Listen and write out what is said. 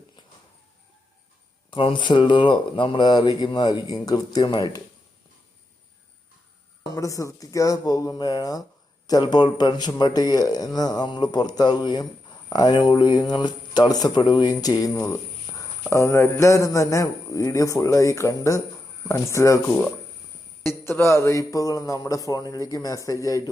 കൗൺസിലറോ നമ്മളെ അറിയിക്കുന്നതായിരിക്കും കൃത്യമായിട്ട്. നമ്മൾ ശ്രദ്ധിക്കാതെ പോകുമ്പോഴാണ് ചിലപ്പോൾ പെൻഷൻ പട്ടിക എന്ന് നമ്മൾ പുറത്താകുകയും ആനുകൂല്യങ്ങൾ തടസ്സപ്പെടുകയും ചെയ്യുന്നത്. അതുകൊണ്ട് എല്ലാവരും തന്നെ വീഡിയോ ഫുള്ളായി കണ്ട് മനസ്സിലാക്കുക. ഇത്ര അറിയിപ്പുകൾ നമ്മുടെ ഫോണിലേക്ക് മെസ്സേജായിട്ട്.